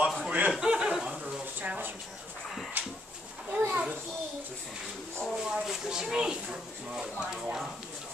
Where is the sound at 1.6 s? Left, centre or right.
Right.